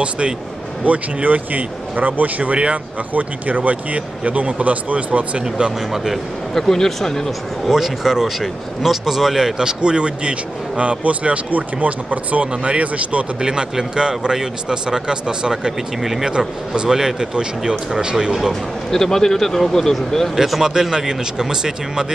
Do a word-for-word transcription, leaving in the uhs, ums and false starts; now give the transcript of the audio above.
Толстый, очень легкий рабочий вариант. Охотники, рыбаки, я думаю, по достоинству оценят данную модель. Такой универсальный нож. Очень хороший. Нож позволяет ошкуривать дичь. После ошкурки можно порционно нарезать что-то. Длина клинка в районе ста сорока — ста сорока пяти миллиметров позволяет это очень делать хорошо и удобно. Это модель вот этого года уже, да? Это модель новиночка. Мы с этими моделями